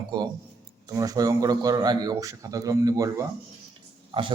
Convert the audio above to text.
অঙ্ক। তোমরা সবাই অঙ্কটা করার আগে অবশ্যই খাতা কলম নিয়ে বসবা। আশা।